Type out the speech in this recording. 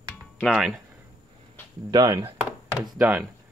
9. Done. It's done.